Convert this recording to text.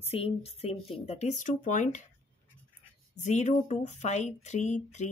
Same thing, that is 2.02533.